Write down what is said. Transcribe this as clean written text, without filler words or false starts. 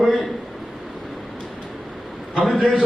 Khatni Jisu.